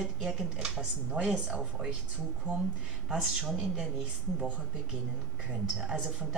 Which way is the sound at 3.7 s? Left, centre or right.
Centre.